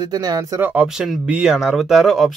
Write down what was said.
ഇതിന്റെ answer option B ആണ്. 66.